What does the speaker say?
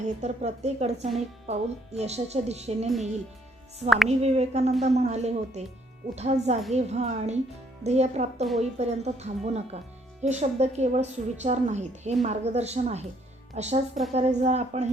आहे, तर प्रत्येक अडचण एक पाऊल यशाच्या दिशेने नेईल. स्वामी विवेकानंद म्हणाले होते, "उठा, जागे व्हा आणि ध्येय प्राप्त होईपर्यंत थांबू नका." हे शब्द केवळ सुविचार नाहीत, हे मार्गदर्शन आहे. अशाच प्रकारे जर आपण.